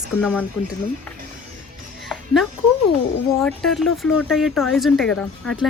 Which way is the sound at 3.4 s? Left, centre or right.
Centre.